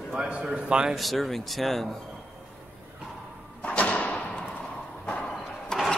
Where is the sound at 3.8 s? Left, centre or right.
Left.